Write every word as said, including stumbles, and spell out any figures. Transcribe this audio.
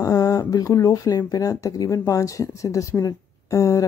बिल्कुल low flame पे ना तकरीबन पाँच से दस मिनट।